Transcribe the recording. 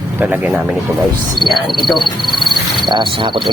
Ito, lagyan namin ito, guys. Yan, ito. Tapos hakot.